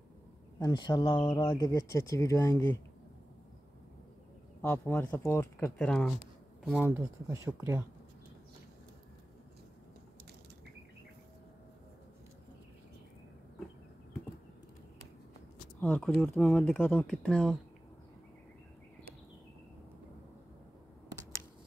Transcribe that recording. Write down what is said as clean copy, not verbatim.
इंशाअल्लाह। और आगे भी अच्छी अच्छी वीडियो आएंगी, आप हमारे सपोर्ट करते रहना। तमाम दोस्तों का शुक्रिया। और खजूर तुम्हें मैं दिखाता हूँ कितने और।